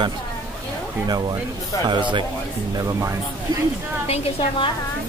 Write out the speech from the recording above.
You know what? I was like, never mind. Thank you so much.